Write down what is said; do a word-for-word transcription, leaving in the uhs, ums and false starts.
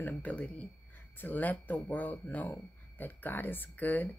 Ability to let the world know that God is good.